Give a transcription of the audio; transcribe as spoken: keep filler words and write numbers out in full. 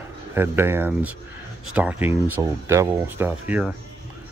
Headbands, stockings, little devil stuff here.